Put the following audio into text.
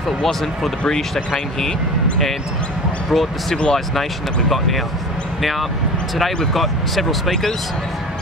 If it wasn't for the British that came here and brought the civilized nation that we've got now. Now, today we've got several speakers.